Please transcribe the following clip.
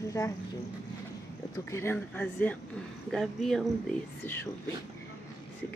Jardim. Eu tô querendo fazer um gavião desse, deixa eu ver. Esse